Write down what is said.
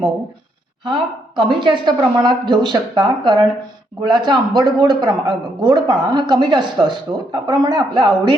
मऊ हा कमी जास्त प्रमाणात घेऊ शकता, कारण गुळाचा आंबट गोडपणा हा कमी जास्त असतो, त्याप्रमाणे आपल्या आवडी.